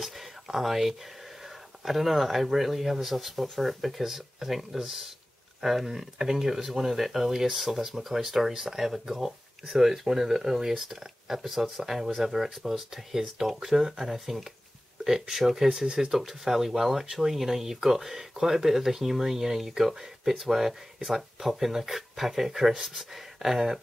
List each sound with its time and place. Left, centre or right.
0.0 s speech: centre